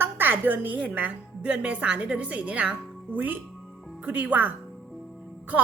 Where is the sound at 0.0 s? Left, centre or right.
Right.